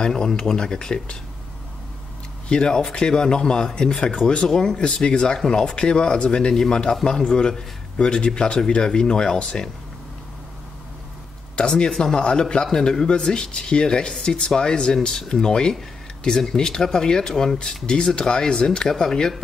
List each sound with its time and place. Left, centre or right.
0.0 s speech: centre
2.5 s speech: left
11.5 s speech: left